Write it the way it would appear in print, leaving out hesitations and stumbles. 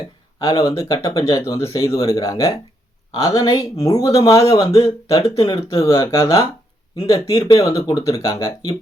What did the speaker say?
அதில் வந்து கட்ட பஞ்சாயத்து வந்து செய்து வருகிறாங்க. அதனை முழுவதுமாக வந்து தடுத்து நிறுத்துவதற்காக தான் இந்த தீர்ப்பே வந்து கொடுத்துருக்காங்க.